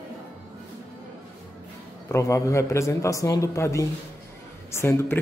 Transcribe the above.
Provável representação do Padim sendo